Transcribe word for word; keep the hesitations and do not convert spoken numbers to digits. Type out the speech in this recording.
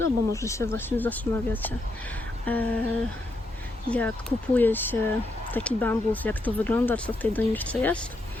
Bo może się właśnie zastanawiacie, e, jak kupuje się taki bambus, jak to wygląda, co w tej doniczce jest.